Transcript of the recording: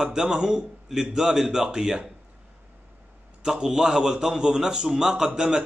قدمه للدار الباقية. اتقوا الله ولتنظر نفس ما قدمت.